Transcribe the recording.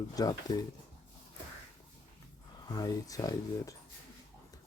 যাতে হাই সাইজের।